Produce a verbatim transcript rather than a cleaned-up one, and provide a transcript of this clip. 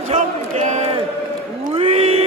Ui.